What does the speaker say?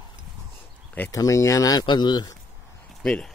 Esta mañana cuando... Mira.